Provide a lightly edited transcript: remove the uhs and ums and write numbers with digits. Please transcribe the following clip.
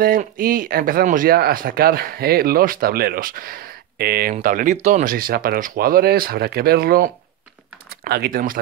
Y empezamos ya a sacar los tableros. Un tablerito, no sé si será para los jugadores, habrá que verlo. Aquí tenemos también.